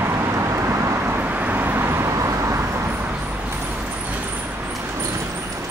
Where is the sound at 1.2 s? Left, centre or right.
Right.